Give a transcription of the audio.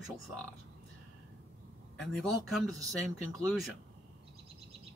Thought. And they've all come to the same conclusion.